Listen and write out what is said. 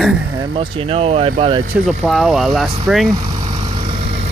And most of you know I bought a chisel plow last spring.